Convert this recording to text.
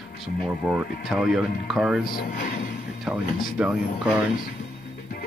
Some more of our Italian cars, Italian stallion cars.